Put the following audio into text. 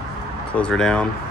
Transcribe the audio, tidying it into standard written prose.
Close her down.